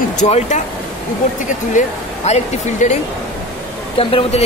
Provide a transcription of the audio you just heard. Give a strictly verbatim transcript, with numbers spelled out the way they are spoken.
জলটা উপর থেকে তুলে আরেকটি ফিল্টারিং ক্যাম্পের মধ্যে।